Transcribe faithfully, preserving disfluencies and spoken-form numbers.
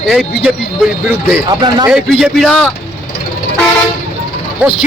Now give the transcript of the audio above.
এই বিজেপির বিরুদ্ধে। আপনার নাম? এই বিজেপিরা পশ্চিম।